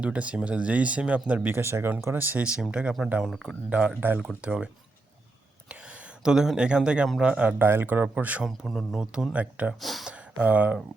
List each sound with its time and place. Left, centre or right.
0.0 s speech: centre
2.4 s speech: centre
3.2 s speech: centre
3.7 s speech: centre
8.4 s speech: centre
9.0 s speech: centre
9.8 s speech: centre
10.4 s speech: right